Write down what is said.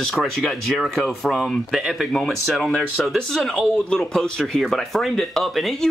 Christ, you got Jericho from the Epic Moment set on there. So this is an old little poster here, but I framed it up, and it